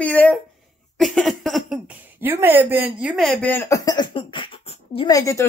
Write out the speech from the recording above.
Be there. You may get their